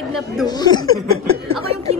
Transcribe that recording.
Kidnap doon. Ako yung.